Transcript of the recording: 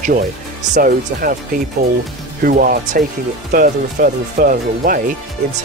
Joy. So to have people who are taking it further and further and further away in